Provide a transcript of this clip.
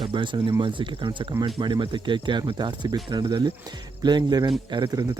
ಬಯಸೋಣ. ನಿಮ್ಮ ಅನಿಸಿಕೆ ಕಮೆಂಟ್ ಮಾಡಿ. ಮತ್ತು ಕೆಕೆಆರ್ ಮತ್ತು ಆರ್ಸಿಬಿ ತಂಡದಲ್ಲಿ ಪ್ಲೇಯಿಂಗ್ 11 ಯಾವ ರೀತಿ ಅಂತ.